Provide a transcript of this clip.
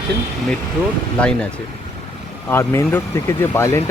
মেট্রোর লাইন আছে। আর main road থেকে যে বাইলেনটা।